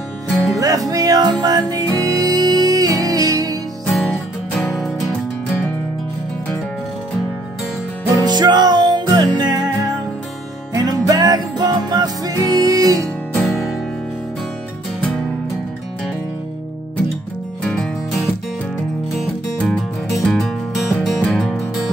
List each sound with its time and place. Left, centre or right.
0.6 s music: right
3.9 s music: centre
8.2 s music: right
10.7 s music: right
13.4 s music: centre
19.1 s music: centre